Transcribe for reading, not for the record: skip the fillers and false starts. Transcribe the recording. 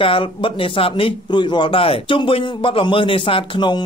កាលបិទនេសាទនេះរួចរាល់ដែរ។ ជុំវិញបទល្មើសនេសាទក្នុង